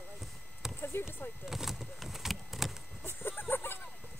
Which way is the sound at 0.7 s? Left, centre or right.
Left.